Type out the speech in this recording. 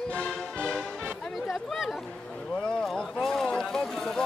Ah mais t'es à poil. Et voilà, enfin, du savoir.